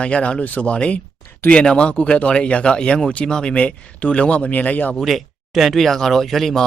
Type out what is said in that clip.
ရတာလို့ဆိုပါတယ်။သူ့ရဲ့နာမကူခတ်သွားတဲ့အရာကအရန်ကိုကြီးမားပေမဲ့သူလုံးဝမမြင်လိုက်ရဘူးတဲ့။တန်တွေ့တာကတော့ရွက်လိမှာ။